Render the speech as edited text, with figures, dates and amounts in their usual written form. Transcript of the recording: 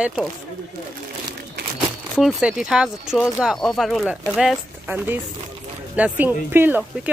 Full set. It has a trouser, overall, a vest, and this nursing pillow. We can.